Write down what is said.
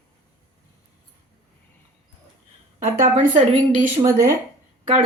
आता आपण सर्विंग डिशमध्ये काढून.